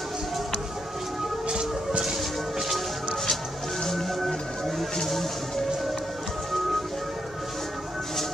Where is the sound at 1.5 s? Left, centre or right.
Right.